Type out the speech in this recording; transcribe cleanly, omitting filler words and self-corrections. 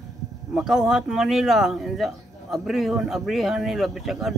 Makauhat man nila, abrihon, abrihan nila bisag.